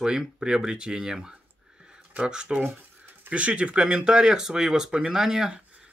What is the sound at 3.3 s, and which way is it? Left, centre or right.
Speech, right.